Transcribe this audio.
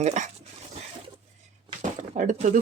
அடுத்தது.